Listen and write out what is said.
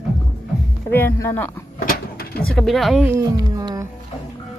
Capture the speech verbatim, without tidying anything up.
Sabi yan, nano. Sa kabila, ay, mm,